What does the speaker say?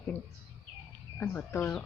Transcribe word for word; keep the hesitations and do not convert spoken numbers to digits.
เป็น ต้นหัวโต